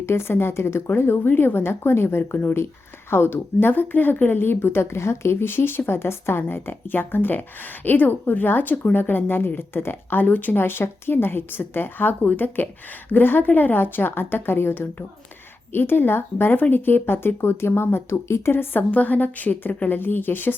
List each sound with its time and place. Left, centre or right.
0.0 s a woman's voice: left
10.6 s speech: left
18.9 s a woman's voice: left